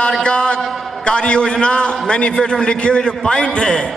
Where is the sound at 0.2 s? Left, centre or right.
Left.